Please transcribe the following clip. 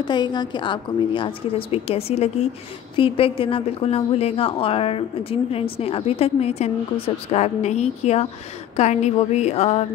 बताइएगा कि आपको मेरी आज की रेसिपी कैसी लगी। फीडबैक देना बिल्कुल ना भूलेगा। और जिन फ्रेंड्स ने अभी तक मेरे चैनल को सब्सक्राइब नहीं किया, काइंडली वो भी।